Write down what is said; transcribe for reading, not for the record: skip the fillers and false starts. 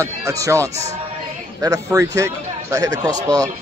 A chance. They had a free kick that hit the crossbar.